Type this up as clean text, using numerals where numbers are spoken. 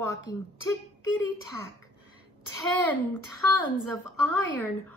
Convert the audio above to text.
Walking tickety-tack. 10 tons of iron.